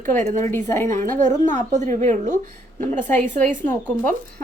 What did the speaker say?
വരുന്നൊരു ഡിസൈനാണ്. വെറും 40 രൂപയേ ഉള്ളൂ. നമ്മുടെ സൈസ് വൈസ് നോക്കുമ്പം.